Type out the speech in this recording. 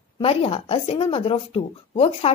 Maria, a single mother of two, works hard.